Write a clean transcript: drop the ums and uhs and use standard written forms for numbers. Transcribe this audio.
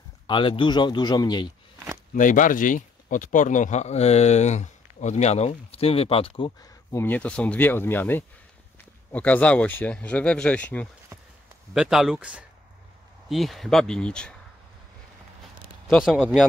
Ale dużo, dużo mniej. Najbardziej odporną odmianą w tym wypadku u mnie to są dwie odmiany. Okazało się, że we wrześniu Betalux i Babinicz. To są odmiany.